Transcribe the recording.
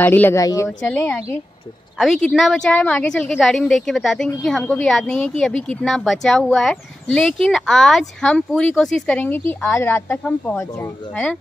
गाड़ी लगाई है। तो चलें आगे। अभी कितना बचा है हम आगे चल के गाड़ी में देख के बताते हैं, क्योंकि हमको भी याद नहीं है कि अभी कितना बचा हुआ है। लेकिन आज हम पूरी कोशिश करेंगे कि आज रात तक हम पहुंच जाएं, है ना।